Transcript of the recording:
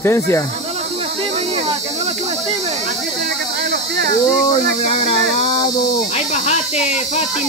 Esencia. No la subestimen, hija, que no la subestimen. Aquí tiene que traer los pies. Uy, no me ha grabado. Ay, bajate, Fátima.